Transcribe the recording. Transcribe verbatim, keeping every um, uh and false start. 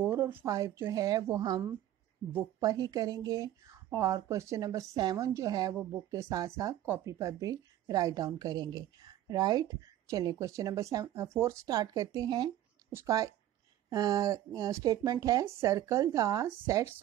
और फाइव जो है वो हम बुक पर ही करेंगे और question number seven जो है वो बुक के साथ साथ कॉपी पर भी राइट डाउन करेंगे, राइट। चलिए question number seven four start करते हैं। उसका स्टेटमेंट है, circle the sets.